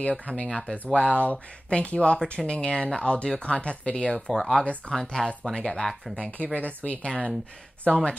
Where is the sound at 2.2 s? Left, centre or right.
Centre.